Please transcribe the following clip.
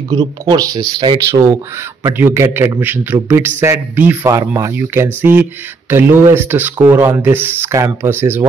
Group courses, right? So, but you get admission through BITSAT B Pharma. You can see the lowest score on this campus is